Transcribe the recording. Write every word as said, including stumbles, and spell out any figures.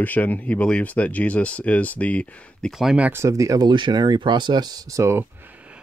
He believes that Jesus is the, the climax of the evolutionary process. So.